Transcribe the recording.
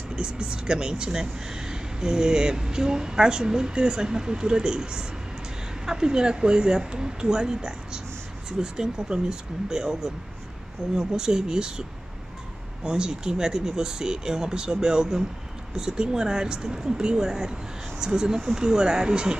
Especificamente, né? Que eu acho muito interessante na cultura deles. A primeira coisa é a pontualidade. Se você tem um compromisso com um belga ou em algum serviço onde quem vai atender você é uma pessoa belga, você tem um horário, você tem que cumprir o horário. Se você não cumprir o horário, gente,